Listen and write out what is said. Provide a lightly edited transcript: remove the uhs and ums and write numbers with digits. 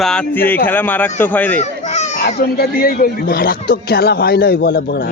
রাত্রি এই খেলা মারাত্মক হয় রে। আচমকা দিয়েই গোল দিতে। মারাত্মক খেলা হয় নাই বলে বাড়া।